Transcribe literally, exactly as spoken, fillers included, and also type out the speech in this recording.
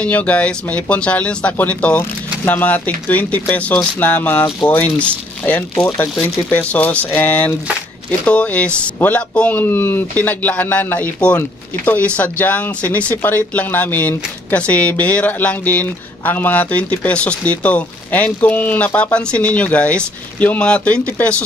Ninyo guys, may ipon challenge na ako nito na mga tig twenty pesos na mga coins. Ayan po, tag twenty pesos, and ito is wala pong pinaglaanan na ipon. Ito is sadyang siniseparate lang namin kasi bihira lang din ang mga twenty pesos dito. And kung napapansin niyo guys, yung mga twenty pesos